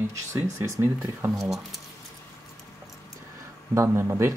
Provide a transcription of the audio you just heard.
Часы Swiss Military Hanowa. Данная модель.